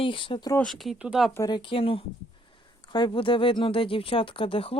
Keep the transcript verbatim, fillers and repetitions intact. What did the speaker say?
Їх ще трошки і туди перекину. Хай буде видно, де дівчатка, де хлопці.